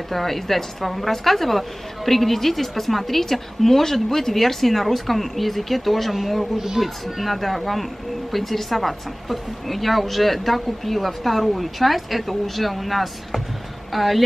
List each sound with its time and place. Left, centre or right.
0.1 s a woman's voice: centre
6.5 s a child's voice: centre
7.2 s a woman's voice: centre